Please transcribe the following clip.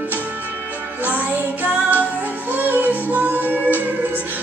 Like a river flows.